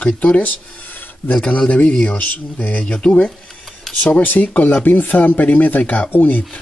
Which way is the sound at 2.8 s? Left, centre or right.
Left.